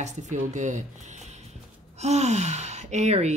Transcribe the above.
Has to feel good. Aries.